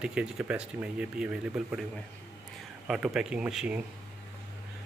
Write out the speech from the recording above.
KG capacity में ये भी अवेलेबल पड़े हुए हैं। Auto packing machine.